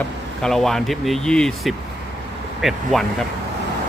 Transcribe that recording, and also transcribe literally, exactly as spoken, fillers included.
คาราวานทริปนี้ ยี่สิบเอ็ด วันครับ